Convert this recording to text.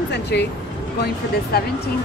Century, going for the 17th.